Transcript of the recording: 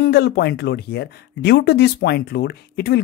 Single point load here. Due to this point load, it will